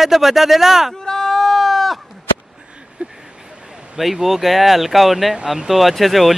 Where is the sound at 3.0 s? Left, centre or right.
Right.